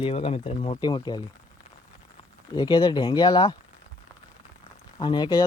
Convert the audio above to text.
बघा मित्रांनो, मोठी मोठी आली. एक याच्यात ढेंगे आला आणि एक याच्यात.